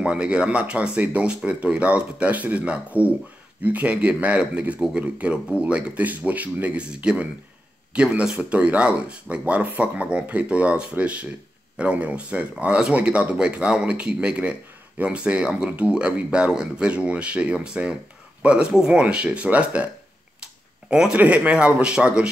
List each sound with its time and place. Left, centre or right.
0.0 s speech: centre
20.9 s speech: centre